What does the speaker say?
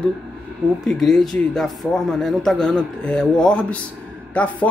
o upgrade da forma, né? Não tá ganhando o Orbs da forma.